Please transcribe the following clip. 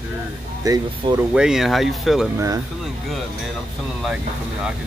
Day before the weigh-in, how you feeling, man? Feeling good, man. I'm feeling like, you feel me, I can